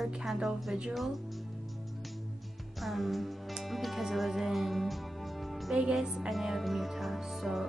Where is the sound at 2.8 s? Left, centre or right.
Centre.